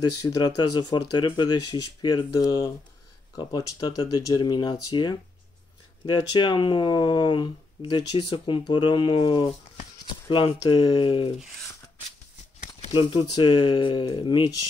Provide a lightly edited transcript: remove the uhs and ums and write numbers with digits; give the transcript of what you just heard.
Deshidratează foarte repede și își pierd capacitatea de germinație. De aceea am decis să cumpărăm plântuțe mici.